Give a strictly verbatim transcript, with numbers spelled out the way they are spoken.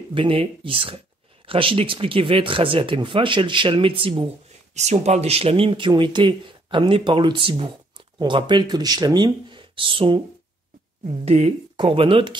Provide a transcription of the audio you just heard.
Bene Israël. Rachid expliquait Vet Chazé Atenufa Shel Shalme Tzibour. Ici on parle des shlamim qui ont été amenés par le Tzibour. On rappelle que les shlamim sont des korbanot.